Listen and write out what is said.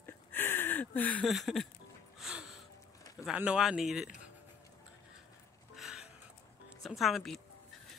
Because I know I need it. Sometimes it be